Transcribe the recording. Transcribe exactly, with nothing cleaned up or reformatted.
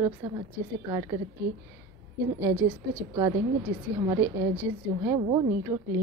तरफ से हम अच्छे से काट करके इन एजेस पे चिपका देंगे, जिससे हमारे एजेस जो हैं वो नीट और क्लीन।